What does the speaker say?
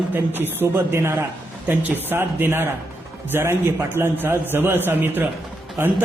त्यांची सोबत देणारा, त्यांची साथ देणारा जरांगे पाटलांचा जवळचा मित्र.